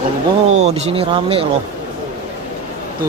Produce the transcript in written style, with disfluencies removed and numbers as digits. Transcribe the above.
Oh, di sini rame loh. Tuh.